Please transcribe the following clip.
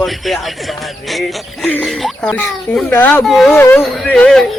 আব্বা রে, শোনাবো রে।